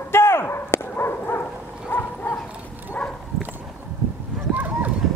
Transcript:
Down!